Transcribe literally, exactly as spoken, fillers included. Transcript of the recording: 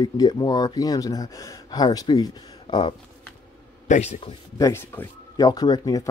You can get more R P Ms and higher speed. Uh, basically, basically. Y'all correct me if